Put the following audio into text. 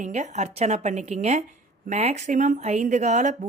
நீங்கள் அர்ச்சனை பண்ணிக்கிங்க. மேக்சிமம் 5 கால.